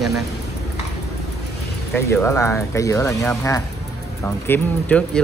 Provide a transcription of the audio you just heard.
Nha anh em. Cái giữa là nhôm ha, còn kiếm trước với.